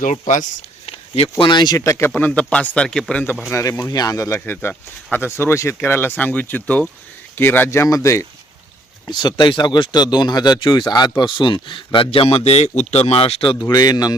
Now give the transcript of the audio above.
जवळपास 79%पर्यंत 5 तारखेपर्यंत भरणार आहे, म्हणून हे अंदाज लक्षात घ्यायचा. आता सर्व शेतकऱ्याला सांगू इच्छितो की राज्यामध्ये 27 ऑगस्ट 2024 आजपासून राज्यामध्ये उत्तर महाराष्ट्र, धुळे,